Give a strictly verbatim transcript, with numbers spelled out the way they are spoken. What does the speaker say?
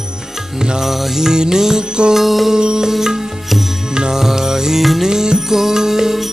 नाहिन को नाहिन को।